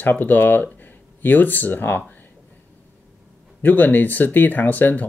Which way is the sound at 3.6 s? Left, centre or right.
Left.